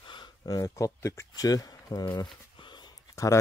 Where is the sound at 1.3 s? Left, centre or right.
Left.